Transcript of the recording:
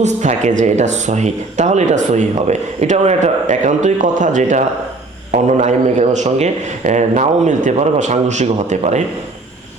থাকে যে এটা সহি, তাহলে এটা সহি হবে। এটা ওনার একটা একান্তই কথা, যেটা অন্য আইম্মা কেরামের সঙ্গে নাও মিলতে পারে বা সাংঘর্ষিক হতে পারে।